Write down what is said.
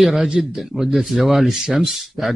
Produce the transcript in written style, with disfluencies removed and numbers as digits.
جدا، مدة زوال الشمس بعد.